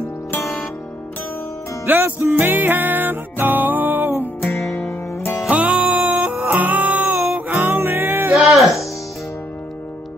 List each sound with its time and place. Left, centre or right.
1.9 s music: right
4.2 s music: left
5.5 s music: right
8.4 s music: centre